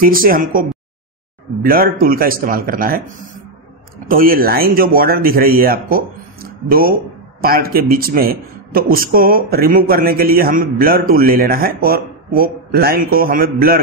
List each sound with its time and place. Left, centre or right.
0.0 s speech: right
4.1 s speech: right